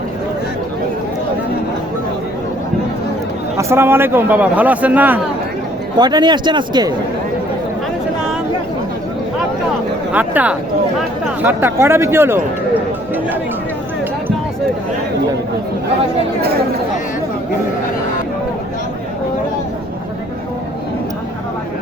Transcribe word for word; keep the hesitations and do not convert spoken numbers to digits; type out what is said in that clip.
আসসালামু আলাইকুম বাবা, ভালো আছেন না? কয়টা নিয়ে আসছেন আজকে? আটটা, সাতটা। কয়টা বিক্রি হলো?